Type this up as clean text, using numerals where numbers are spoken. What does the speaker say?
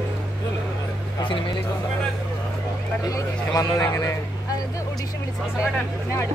ഈ സിനിമയിലേക്ക് വന്നത് എങ്ങനെ? അത് ഓഡീഷൻ വിളിച്ചിട്ടുണ്ടായിരുന്നു. പിന്നെ.